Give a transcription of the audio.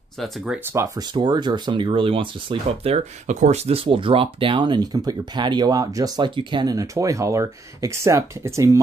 So that's a great spot for storage, or if somebody really wants to sleep up there. Of course, this will drop down and you can put your patio out just like you can in a toy hauler, except it's a